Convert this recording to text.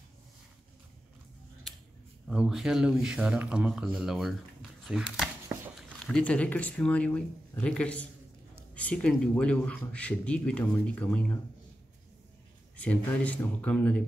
او خیال لو اشاره قمقل لول. صحیح، دې ته rickets بیماری وایي. Rickets secondary ولې وشوه؟ شدید ویټامین ډي کمۍ نه، 47 نه خو کم نه دی.